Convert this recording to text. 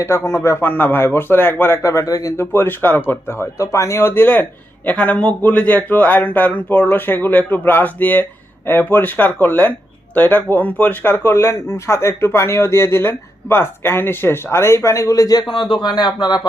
এটা কোনো ব্যাপার না ভাই, বছরে একবার একটা ব্যাটারি কিন্তু পরিষ্কারও করতে হয়। তো পানিও দিলেন, এখানে মুখগুলি যে একটু আয়রন টায়রন পড়লো সেগুলো একটু ব্রাশ দিয়ে পরিষ্কার করলেন। তো এটা পরিষ্কার করলেন, সাথে একটু পানিও দিয়ে দিলেন, বাস কাহিনী শেষ। আর এই পানিগুলি যে কোনো দোকানে আপনারা